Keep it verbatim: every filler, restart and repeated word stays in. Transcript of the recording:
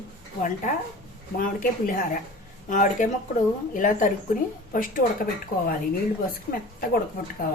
వంట మామిడికాయ పులిహార. మామిడికాయ ముక్కలు ఇలా తరుక్కుని ఫస్ట్ ఉడకబెట్టుకోవాలి. నీళ్లు పోసుకు మెత్తగా ఉడకబెట్టుకోవాలి.